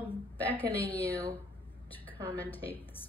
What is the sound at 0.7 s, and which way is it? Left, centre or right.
Speech, left.